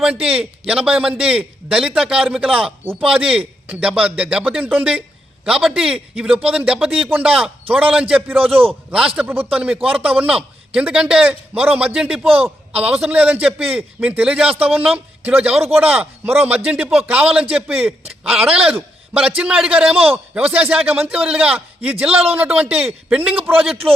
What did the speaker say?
80 మంది దళిత కార్మికుల ఉపాధి దెబ్బతింటుంది. కాబట్టి ఇవి ఉపాధిని దెబ్బతీయకుండా చూడాలని చెప్పి ఈరోజు రాష్ట్ర ప్రభుత్వాన్ని మేము కోరుతా ఉన్నాం. ఎందుకంటే మరో మద్యం డిపో అవి అవసరం లేదని చెప్పి మేము తెలియజేస్తూ ఉన్నాం. ఈరోజు ఎవరు కూడా మరో మద్యం డిపో కావాలని చెప్పి అడగలేదు. మరి అచ్చెన్నాయుడు గారేమో వ్యవసాయ శాఖ మంత్రివర్యులుగా ఈ జిల్లాలో ఉన్నటువంటి పెండింగ్ ప్రాజెక్టులు.